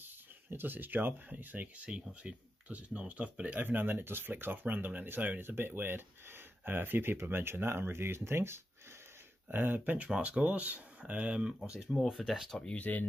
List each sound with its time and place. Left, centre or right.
0.0 s a sound: right
1.3 s speech: right
1.8 s speech: right
3.5 s speech: right
5.6 s speech: right
9.5 s speech: right
9.9 s speech: right
12.1 s speech: centre
12.7 s speech: left